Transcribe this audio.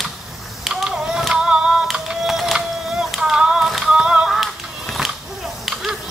その名も高。